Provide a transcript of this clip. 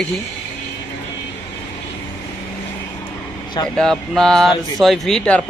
দেখি, এটা আপনার 6 ফিট আর।